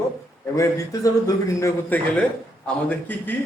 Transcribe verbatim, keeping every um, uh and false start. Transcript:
এবং এই বৃত্তচাপের দৈর্ঘ্য নির্ণয় করতে গেলে আমাদের কি কি।